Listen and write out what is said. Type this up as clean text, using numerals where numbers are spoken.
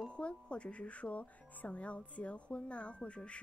婚，或者是说想要结婚呐，或者是。